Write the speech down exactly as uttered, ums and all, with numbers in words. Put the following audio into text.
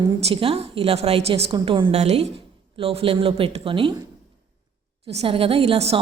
మంచిగా ఇలా ఫ్రై చేసుకుంటూ ఉండాలి లో ఫ్లేమ్లో పెట్టుకొని. చూసారు కదా, ఇలా.